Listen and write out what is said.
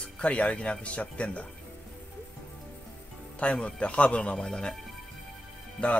すっかりやる気なくしちゃってんだ。タイムってハーブの名前だね。だか